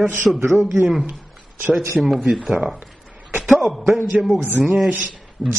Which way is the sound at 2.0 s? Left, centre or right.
Centre.